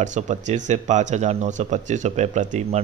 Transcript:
825 से 5,925 रुपये प्रति मन।